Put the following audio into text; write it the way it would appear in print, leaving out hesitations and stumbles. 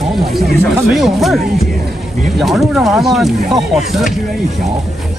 它没有味儿。羊肉这玩意儿吧，倒好吃。